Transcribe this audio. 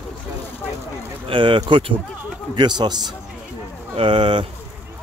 كتب، قصص.